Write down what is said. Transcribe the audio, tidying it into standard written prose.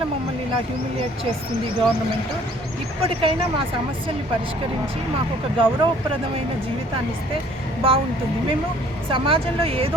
మమ్మల్ని ఇలా హ్యూమిలియేట్ చేస్తుంది గవర్నమెంట్. ఇప్పటికైనా మా సమస్యల్ని పరిష్కరించి మాకు ఒక గౌరవప్రదమైన జీవితాన్ని ఇస్తే బాగుంటుంది. మేము సమాజంలో ఏదో